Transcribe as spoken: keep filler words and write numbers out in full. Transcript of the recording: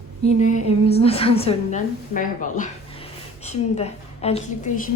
Yine evimizin asansöründen merhabalar. Şimdi elçilikte işim.